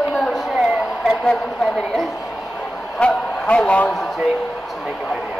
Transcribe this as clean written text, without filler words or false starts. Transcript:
Emotion that goes into my videos. How long does it take to make a video?